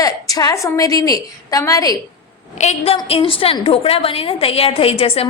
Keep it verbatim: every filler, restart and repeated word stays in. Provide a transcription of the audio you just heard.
છાશ ઉમેરીને તમારે એકદમ ઇન્સ્ટન્ટ ઢોકળા બનીને તૈયાર થઈ જશે.